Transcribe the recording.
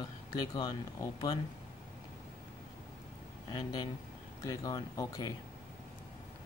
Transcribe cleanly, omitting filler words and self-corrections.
Click on open and then click on OK.